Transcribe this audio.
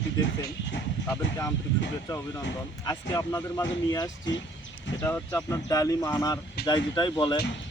দেখছেন তাদেরকে আন্তরিক শুভেচ্ছা অভিনন্দন। আজকে আপনাদের মাঝে নিয়ে আসছি, এটা হচ্ছে আপনার ডালিম, আনার, যাই যেটাই বলে।